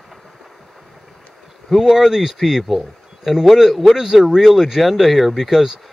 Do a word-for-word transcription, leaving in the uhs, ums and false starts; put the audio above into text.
Who are these people? And what, what is their real agenda here? Because